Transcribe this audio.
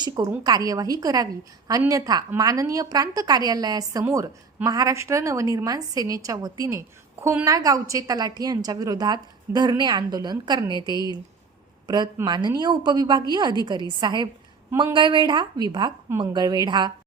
करून कार्यवाही करावी, अन्यथा माननीय प्रांत कार्यालयासमोर महाराष्ट्र नवनिर्माण सेनेच्या वतीने खोमनाळ गावचे तलाठी यांच्या विरोधात धरणे आंदोलन करण्यात येईल. प्रत माननीय उपविभागीय अधिकारी साहेब, मंगळवेढा विभाग, मंगळवेढा.